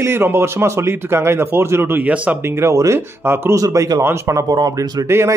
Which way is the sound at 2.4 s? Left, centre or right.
Right.